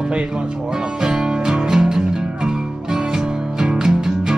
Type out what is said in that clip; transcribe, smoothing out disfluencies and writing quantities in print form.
Play it once more.